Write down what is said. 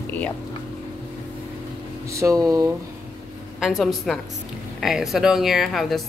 Yep. So, and some snacks. Alright, so down here I have the